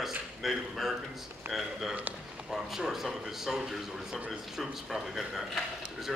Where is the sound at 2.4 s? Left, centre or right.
Centre.